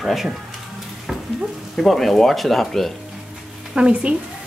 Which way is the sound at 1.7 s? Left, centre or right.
Centre.